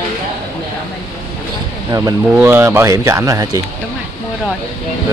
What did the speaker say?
Mình mua bảo hiểm cho ảnh rồi hả chị? Đúng rồi, mua rồi.